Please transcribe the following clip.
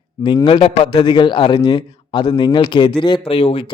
നിങ്ങളുടെ പദ്ധതികൾ അറിഞ്ഞ് അത് നിങ്ങൾക്കെതിരെ പ്രയോഗിക്കാൻ.